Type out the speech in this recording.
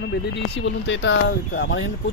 বেঁধে দিয়েছি বলুন তো, এটা আমার এখানে।